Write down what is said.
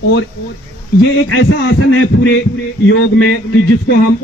और ये एक ऐसा आसन है पूरे योग में कि जिसको हम।